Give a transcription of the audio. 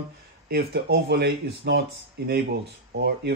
If the overlay is not enabled or if